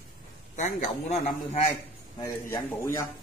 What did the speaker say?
Tán rộng của nó là 52. Này thì dạng bụi nha.